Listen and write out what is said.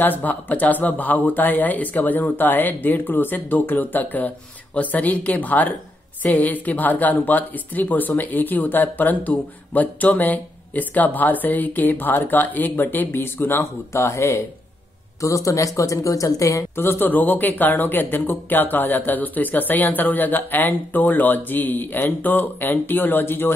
50वां भाग होता है यह। इसका वजन होता है 1.5 किलो से 2 किलो तक। और शरीर के भार से इसके भार का अनुपात स्त्री पुरुषों में एक ही होता है, परंतु बच्चों में इसका भार शरीर के भार का 1/20 गुना होता है। तो दोस्तों नेक्स्ट क्वेश्चन की ओर चलते हैं। तो दोस्तों रोगों के कारणों के अध्ययन को क्या कहा जाता है? दोस्तों इसका सही आंसर हो जाएगा एंटोलॉजी। एंटियोलॉजी जो।